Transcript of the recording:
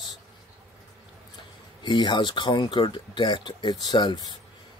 He has conquered death itself.